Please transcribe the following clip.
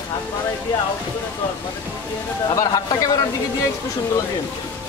আবার হাতটা ক্যামেরার দিকে দিয়ে এক্সপ্রেশন গুলো দিন।